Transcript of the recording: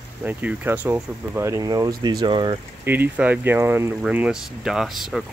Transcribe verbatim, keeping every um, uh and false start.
Thank you, Kessel, for providing those. These are eighty-five gallon rimless D O S.